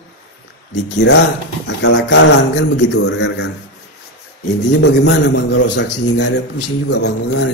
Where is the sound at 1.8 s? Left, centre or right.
Left.